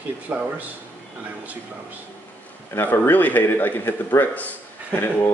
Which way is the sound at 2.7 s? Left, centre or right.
Left.